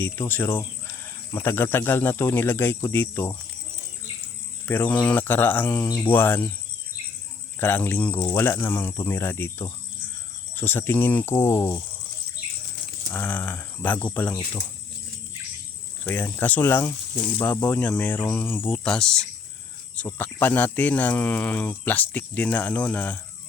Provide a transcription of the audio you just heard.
Dito. Pero matagal-tagal na to nilagay ko dito. Pero nung nakaraang buwan, nakaraang linggo, wala namang tumira dito. So sa tingin ko, bago pa lang ito. So yan, kaso lang yung ibabaw niya merong butas. So takpan natin ng plastic din na ano na.